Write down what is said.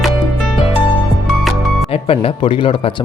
add பண்ண பொடிகளோட பச்சை